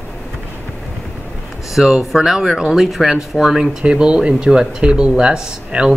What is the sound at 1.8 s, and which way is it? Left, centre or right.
Speech, centre.